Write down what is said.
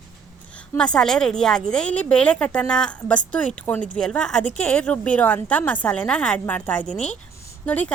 ಮಸಾಲೆ ರೆಡಿಯಾಗಿದೆ. ಇಲ್ಲಿ ಬೇಳೆಕಟ್ಟನ್ನು ಬಸ್ತು ಇಟ್ಕೊಂಡಿದ್ವಿ ಅಲ್ವಾ, ಅದಕ್ಕೆ ರುಬ್ಬಿರೋ ಅಂಥ ಮಸಾಲೆನ ಆ್ಯಡ್ ಮಾಡ್ತಾಯಿದ್ದೀನಿ ನೋಡಿ.